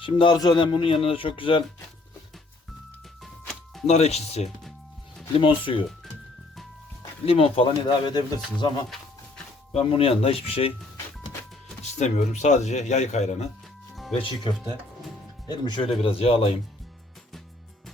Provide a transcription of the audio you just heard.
Şimdi arzu eden bunun yanına çok güzel nar ekşisi, limon suyu, limon falan ilave edebilirsiniz ama ben bunun yanında hiçbir şey istemiyorum. Sadece yayık ayranı ve çiğ köfte. Elimi şöyle biraz yağlayayım.